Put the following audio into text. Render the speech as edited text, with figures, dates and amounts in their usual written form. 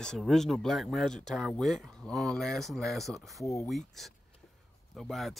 It's original Black Magic tie wet, long lasting, lasts up to 4 weeks. Nobody